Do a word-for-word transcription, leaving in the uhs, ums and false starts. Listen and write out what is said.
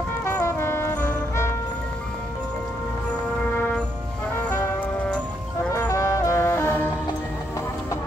(no speech)